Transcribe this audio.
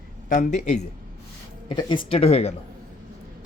টান দিয়ে এই যে এটা স্ট্রেট হয়ে গেল।